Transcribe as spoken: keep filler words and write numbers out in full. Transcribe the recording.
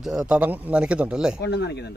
തടം നനയ്ക്കുന്നുണ്ടല്ലേ? കൊണ്ട് നനയ്ക്കുന്നുണ്ട്.